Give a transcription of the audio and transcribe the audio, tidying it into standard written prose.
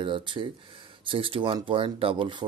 যাচ্ছি 61.44।